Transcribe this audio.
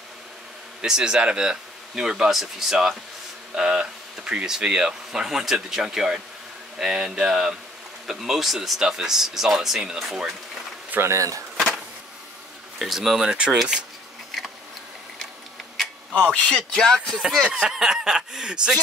This is out of a newer bus, if you saw the previous video when I went to the junkyard. And but most of the stuff is all the same in the Ford front end. Here's the moment of truth. Oh shit, Jocks, it fits.